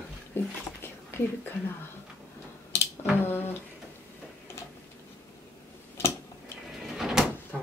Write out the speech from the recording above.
いけるかな。あ。